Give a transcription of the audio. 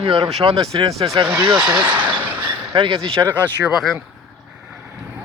Bilmiyorum, şu anda siren seslerini duyuyorsunuz. Herkes içeri kaçıyor bakın.